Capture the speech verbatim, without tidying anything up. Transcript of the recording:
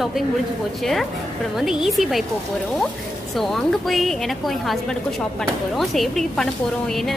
Shopping முடிஞ்சு போச்சு. இப்போ நம்ம வந்து ஈஸி பை போக போகிறோம். ஸோ அங்கே போய் எனக்கும் என் ஹஸ்பண்டுக்கும் ஷாப் பண்ண போகிறோம். ஸோ எப்படி பண்ண போகிறோம், என்ன.